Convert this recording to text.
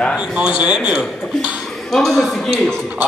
Irmão gêmeo? Vamos fazer o seguinte.